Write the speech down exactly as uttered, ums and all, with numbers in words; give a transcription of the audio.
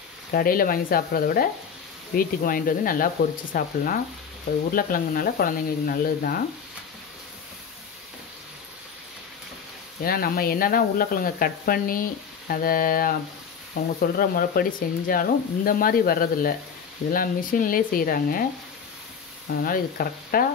கடையில் வாங்கி சாப்பிட்றத விட வீட்டுக்கு வாங்கிட்டு வந்து நல்லா பொரித்து சாப்பிட்லாம். அது உருளைக்கிழங்குனால குழந்தைங்களுக்கு நல்லது தான். ஏன்னா நம்ம என்ன தான் உருளைக்கிழங்கை கட் பண்ணி அதை அவங்க சொல்கிற முறைப்படி செஞ்சாலும் இந்த மாதிரி வர்றதில்ல. இதெல்லாம் மிஷின்லேயே செய்கிறாங்க. அதனால் இது கரெக்டாக.